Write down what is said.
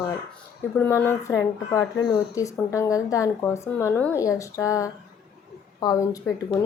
ఇప్పుడు మనం ఫ్రంట్ పార్ట్లో లోతు తీసుకుంటాం కదా, దానికోసం మనం ఎక్స్ట్రా పావు ఇంచు పెట్టుకుని.